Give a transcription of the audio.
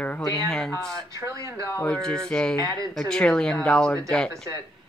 Holding hands, or just say $1 trillion debt.